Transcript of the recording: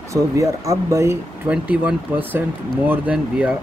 So we are up by 21% more than we are.